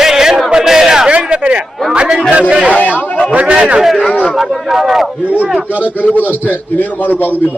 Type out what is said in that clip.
ನೀವು ಧಿಕ್ಕಾರ ಕರಿಬೋದು ಅಷ್ಟೇ, ಇನ್ನೇನು ಮಾಡೋಕ್ಕಾಗುದಿಲ್ಲ.